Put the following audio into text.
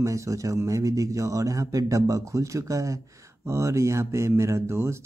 मैं सोचा मैं भी दिख जाऊँ। और यहाँ पे डब्बा खुल चुका है और यहाँ पे मेरा दोस्त।